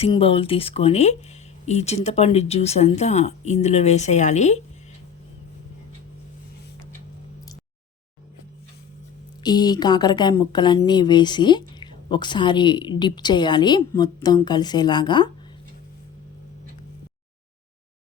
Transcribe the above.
Mixing bowl తీసుకొని ఈ చింతపండు జ్యూస్ అంతా ఇందులో వేసేయాలి. ఈ కాకరకాయ ముక్కలన్నీ వేసి ఒకసారి డిప్ చేయాలి మొత్తం కలిసేలాగా.